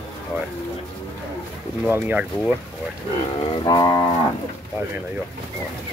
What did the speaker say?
Olha. Tudo numa linhagem boa, olha. Tá vendo aí, ó.